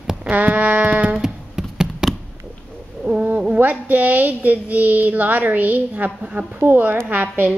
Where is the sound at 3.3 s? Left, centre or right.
Right.